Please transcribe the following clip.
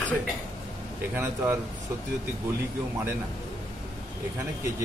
এখানে তো আর সত্যি সত্যি গলি কেউ মারে না, এখানে কে।